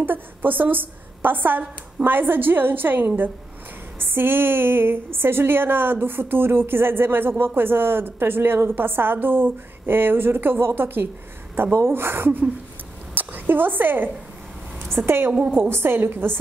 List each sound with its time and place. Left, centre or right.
0.0 s a woman's voice: right